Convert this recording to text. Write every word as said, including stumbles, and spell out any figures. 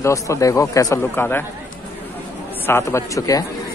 दोस्तों देखो कैसा लुक आ रहा है, सात बज चुके हैं।